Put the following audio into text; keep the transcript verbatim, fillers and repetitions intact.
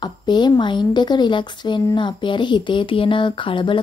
අපේ මයින්ඩ් එක රිලැක්ස් වෙන්න, අපේ අර හිතේ තියෙන කලබල.